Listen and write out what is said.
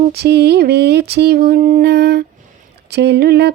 వేచి ఉన్న చెలుల.